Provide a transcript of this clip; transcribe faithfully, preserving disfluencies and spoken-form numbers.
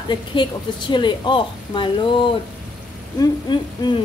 The kick of the chili. Oh my lord. Mm mm mm.